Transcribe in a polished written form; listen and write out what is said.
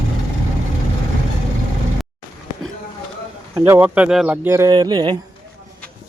ಹಂಗೆ ಹೋಗ್ತಾ ಇದೆ ಲಗ್ಗೆರೆಯಲ್ಲಿ.